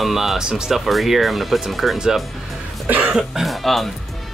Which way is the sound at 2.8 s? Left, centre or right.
Right.